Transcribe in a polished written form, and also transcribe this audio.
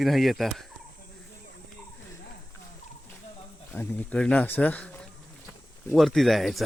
नाही येता आणि इकडनं असं वरती जायचं.